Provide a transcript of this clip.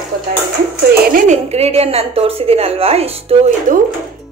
ಹಾಕೋತಾ ಇದ್ದೀನಿ. ಸೊ ಏನೇನು ಇಂಗ್ರೀಡಿಯೆಂಟ್ ನಾನು ತೋರಿಸಿದ್ದೀನಲ್ವಾ, ಇಷ್ಟು ಇದು.